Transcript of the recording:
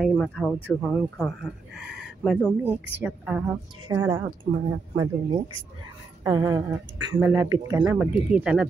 Macau to Hong Kong. Malumix, shout out, Malumix. Malapit ka na, magkikita na.